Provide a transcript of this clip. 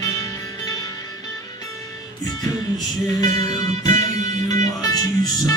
You couldn't share the pain of what you saw.